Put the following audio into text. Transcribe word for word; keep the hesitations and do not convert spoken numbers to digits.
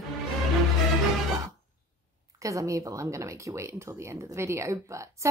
Well, because I'm evil, I'm gonna make you wait until the end of the video, but so.